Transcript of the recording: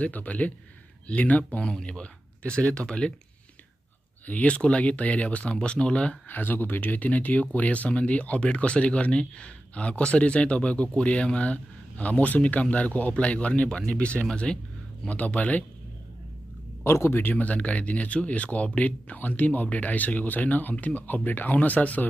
चाहिँ तपाईले लिन पाउनुहुने भयो। त्यसैले तपाईले यसको लागि तयारी अवस्थामा बस्नुहोला। आजको भिडियो यति नै थियो। कोरिया सम्बन्धी अपडेट कसरी गर्ने, कसरी चाहिँ तपाईको कोरियामा मौसमी कामदारको अप्लाई गर्ने भन्ने विषयमा चाहिँ म तपाईलाई अर्को भिडियोमा जानकारी दिनेछु। यसको अपडेट, अन्तिम अपडेट आइसकेको छैन। अन्तिम अपडेट आउन साथ सबै।